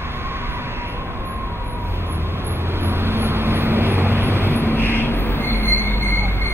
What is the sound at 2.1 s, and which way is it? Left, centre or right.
Vehicle, right.